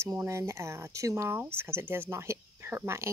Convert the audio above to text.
Morning, 2 miles, because it does not hurt my